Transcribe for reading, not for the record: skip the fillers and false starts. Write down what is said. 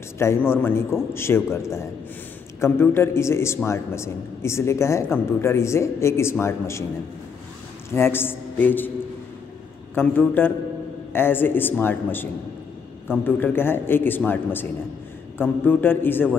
Time और money को save करता है। Computer is a smart machine, इसलिए क्या है, computer is a एक स्मार्ट मशीन है। Next page, computer as a smart machine, computer क्या है, एक स्मार्ट मशीन है। Computer is a